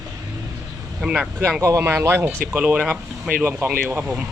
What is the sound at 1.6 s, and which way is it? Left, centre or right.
Speech, right.